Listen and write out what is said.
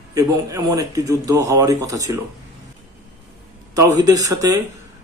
এবং এমন একটি যুদ্ধ হওয়ারই কথা ছিল। তাওহীদের সাথে।